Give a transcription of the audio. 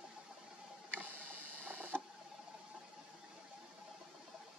(no speech)